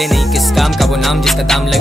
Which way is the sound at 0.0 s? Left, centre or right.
Centre.